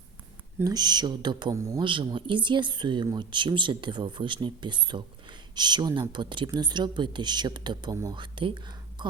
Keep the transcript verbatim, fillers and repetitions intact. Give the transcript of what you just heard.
Ну що, допоможемо і з'ясуємо, чим же дивовижний пісок. Що нам потрібно зробити, щоб допомогти?